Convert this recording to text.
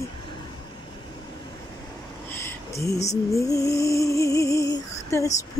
Dies nicht das.